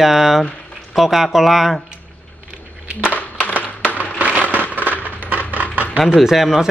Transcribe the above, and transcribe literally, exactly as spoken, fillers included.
Coca-Cola. Ăn thử xem nó sẽ.